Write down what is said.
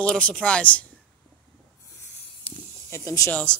A little surprise. Hit them shells.